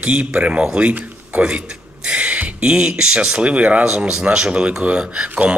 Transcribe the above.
Перемогли ковід. І щасливий разом з нашою великою командою.